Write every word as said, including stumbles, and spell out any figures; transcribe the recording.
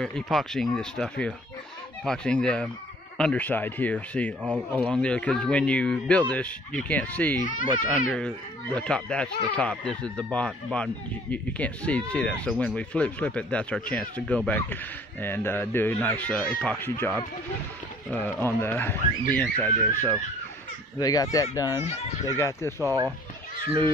Epoxying this stuff here, epoxying the underside here, see, all along there, because when you build this, you can't see what's under the top. That's the top. This is the bottom. Bottom. You, you can't see see that. So when we flip flip it, that's our chance to go back and uh, do a nice uh, epoxy job uh, on the the inside there. So they got that done. They got this all smooth.